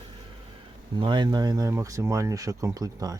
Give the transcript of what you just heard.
Най-най-наймаксимальніша комплектація.